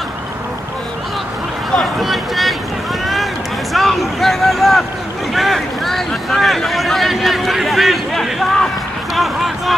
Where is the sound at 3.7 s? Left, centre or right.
Centre.